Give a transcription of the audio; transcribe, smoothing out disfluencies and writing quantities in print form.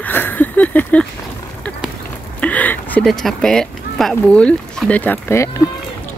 Sudah capek, Pak Bul, sudah capek.